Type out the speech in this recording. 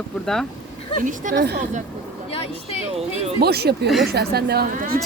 Burada. Enişte nasıl olacak bu? Ya işte Boş yapıyor, boş ver, sen devam et.